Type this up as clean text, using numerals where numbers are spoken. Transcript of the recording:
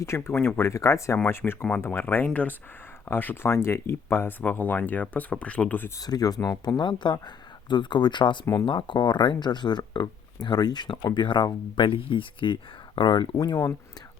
Чемпіонів кваліфікація, матч між командами Рейнджерс Шотландія і ПСВ Голландія. ПСВ пройшло досить серйозного опонента. В додатковий час Монако. Рейнджерс героїчно обіграв бельгійський Рояль Уніон.